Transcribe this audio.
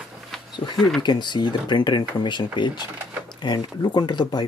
So here we can see the printer information page, and look under the